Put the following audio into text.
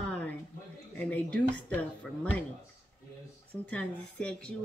And they do stuff for money. Sometimes it's sexual.